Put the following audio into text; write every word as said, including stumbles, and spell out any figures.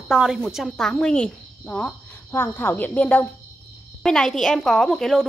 To đây, một trăm tám mươi nghìn. Đó, Hoàng Thảo Điện Biên Đông. Bên này thì em có một cái lô.